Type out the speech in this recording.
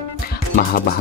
Mahaba.